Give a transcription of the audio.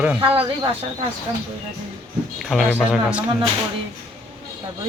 খালারই বাসার কাজ কাম করে দিই। খালার বাসার কাজ রান্না বান্না করি, তারপরে।